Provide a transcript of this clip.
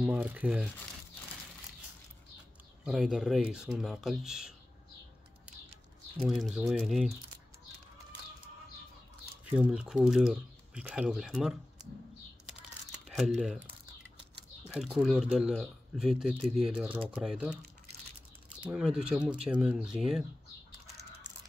Marque Rider Race ولا ما عقلتش. المهم زوينين، فيهم ال couleur بالكحل وبالحمر، بحال couleur ديال ال VTT ديالي ال Rockrider. المهم هادو تا هما بثمن مزيان.